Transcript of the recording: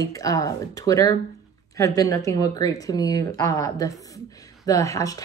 Twitter has been nothing but great to me. The hashtag.